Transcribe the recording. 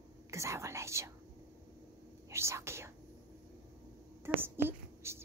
Because I won't let you. You're so cute. Those ears.